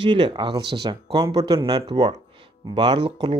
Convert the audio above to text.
Желі, ағылшынша Computer Network, барлық.